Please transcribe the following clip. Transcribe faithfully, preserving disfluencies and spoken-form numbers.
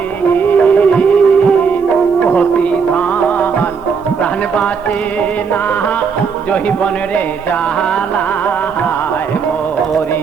পতি ধন প্রাণ বাঁচে না জৈবন রে জালায় মরি।